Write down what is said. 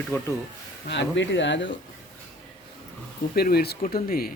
కొట్టు. Heart beat కాదు, ఊపిరి విడుచుకుంటుంది.